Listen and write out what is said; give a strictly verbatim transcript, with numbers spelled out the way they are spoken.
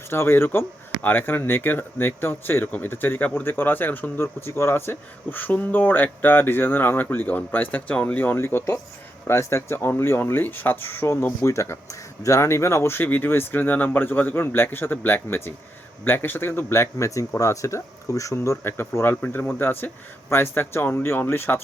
হবে এরকম। আর এখানে নেকের নেকটা হচ্ছে এরকম, এটা চেরি কাপড় দিয়ে করা আছে, এখানে সুন্দর কুচি করা আছে। খুব সুন্দর একটা ডিজাইনের আনারকলি গাউন। প্রাইস থাকছে অনলি অনলি কত? প্রাইস থাকছে অনলি অনলি সাতশো নব্বই টাকা। যারা নেবেন অবশ্যই ভিডিও স্ক্রিনে দেওয়া নাম্বারে যোগাযোগ করুন। ব্ল্যাকের সাথে ব্ল্যাক ম্যাচিং, ব্ল্যাকের সাথে কিন্তু ব্ল্যাক ম্যাচিং করা আছে। এটা খুবই সুন্দর একটা ফ্লোরাল প্রিন্টের মধ্যে আছে। প্রাইস থাকছে অনলি অনলি সাতশো।